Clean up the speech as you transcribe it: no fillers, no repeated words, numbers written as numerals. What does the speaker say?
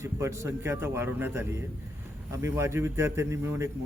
पटसंख्या आता वाढवण्यात आली आहे. आम्ही माजी विद्यार्थ्यांनी मिळून एक.